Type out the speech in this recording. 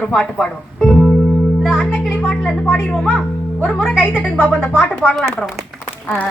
ஒரு பாட்டு பாடுவோம். இந்த அன்னக்கிளி பாட்டுல இருந்து பாடிடுவோமா? ஒரு முறை கை தட்டுங்க பாப்போம், அந்த பாட்டு பாடலான்றோம்.